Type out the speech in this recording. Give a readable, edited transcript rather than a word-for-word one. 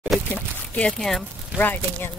You can get him riding in.